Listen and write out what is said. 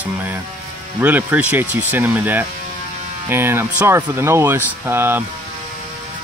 Man. Really appreciate you sending me that. And I'm sorry for the noise.